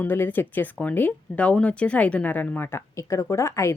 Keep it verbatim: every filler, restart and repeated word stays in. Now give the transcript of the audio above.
ఉందో లేదో చెక్ చేసుకోండి. డౌన్ వచ్చేసి ఐదున్నర అనమాట. ఇక్కడ కూడా ఐదు.